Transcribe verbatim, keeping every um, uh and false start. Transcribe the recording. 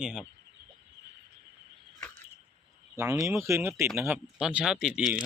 นี่ครับ หลังนี้เมื่อคืนก็ติดนะครับ ตอนเช้าติดอีก